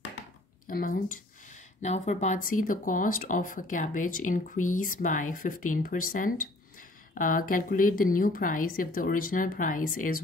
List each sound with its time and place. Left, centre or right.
0.7 s speech: left